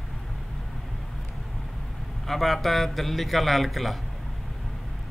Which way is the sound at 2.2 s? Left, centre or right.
Centre.